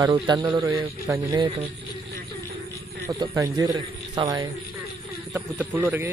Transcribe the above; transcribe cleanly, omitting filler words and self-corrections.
Barudan lur ya, banyune itu untuk banjir sawahe. Tebu-tebu lur iki.